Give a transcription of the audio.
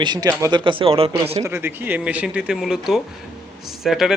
মেশিনটি আমাদের কাছে অর্ডার করেছেন। দেখি এই মেশিনটিতে মূলত স্যাটারে।